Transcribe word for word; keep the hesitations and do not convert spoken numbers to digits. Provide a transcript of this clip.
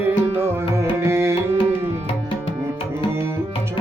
নয়নে উঠুক।